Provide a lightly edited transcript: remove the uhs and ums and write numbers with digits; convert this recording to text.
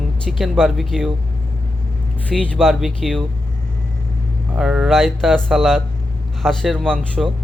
Chicken barbecue, fish barbecue, আর রায়তা, সালাদ, হাঁসের মাংস।